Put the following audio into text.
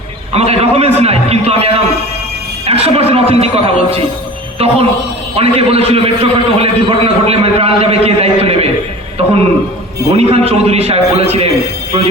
আমাকে ডকুমেন্টস নাই, কিন্তু আমি একদম 100% অথেন্টিক কথা বলছি। তখন অনেকে বলেছিল মেট্রো ফেট্রো হলে দুর্ঘটনা ঘটলে মানে প্রাণ যাবে, কে দায়িত্ব নেবে? তখন গনি খান চৌধুরী সাহেব বলেছিলেন, প্রয়োজন।